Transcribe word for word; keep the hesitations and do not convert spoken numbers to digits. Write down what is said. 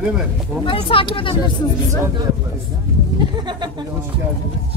Böyle takip edebilirsiniz bizi. Hoş geldiniz.